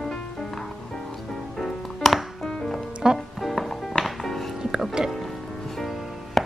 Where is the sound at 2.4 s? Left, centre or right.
Centre.